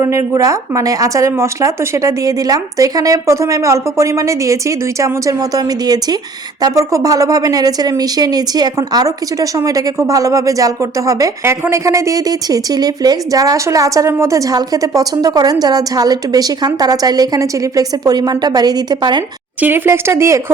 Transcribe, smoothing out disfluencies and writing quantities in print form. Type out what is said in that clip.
ফোড়নের গুঁড়া মানে আচারের মশলা, তো সেটা দিয়ে দিলাম। তো এখানে প্রথমে আমি অল্প পরিমাণে দিয়েছি, 2 চামচের মতো আমি দিয়েছি। তারপর খুব ভালোভাবে নেড়েচেড়ে মিশিয়ে নিয়েছি। এখন আরও কিছুটা সময় এটাকে খুব ভালোভাবে জাল করতে হবে। এখন এখানে দিয়ে দিচ্ছি চিলি ফ্লেক্স। যারা আসলে আচারের মধ্যে ঝাল খেতে পছন্দ করেন, যারা ঝাল একটু বেশি খান, তারা চাইলে এখানে চিলি ফ্লেক্সের পরিমাণটা বাড়িয়ে দিতে পারেন। চিলি ফ্লেক্সটা দিয়ে খুব